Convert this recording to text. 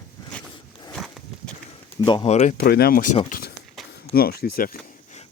До гори пройдемося тут. Знову ж таки, як.